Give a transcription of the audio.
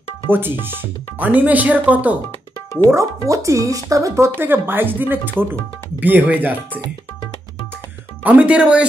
25। অনিমেষের কত? ওরও 25, তবে তোর থেকে 22 দিনের ছোট। বিয়ে হয়ে যাচ্ছে। অমিতের বয়স।